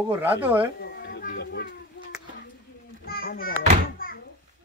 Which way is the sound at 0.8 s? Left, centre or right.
Left.